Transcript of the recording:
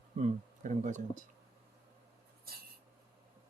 그런 거죠, 이제.